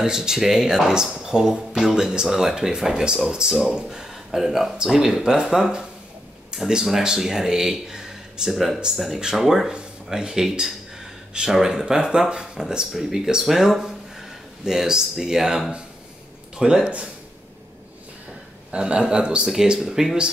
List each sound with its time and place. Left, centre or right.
0.0 s speech: centre
18.7 s a man's voice: right